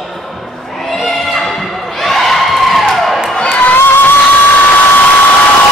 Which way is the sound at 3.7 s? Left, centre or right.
Left.